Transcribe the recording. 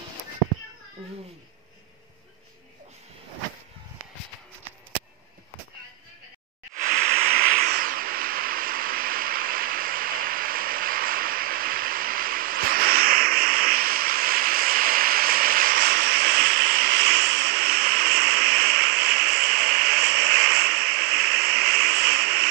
(no speech)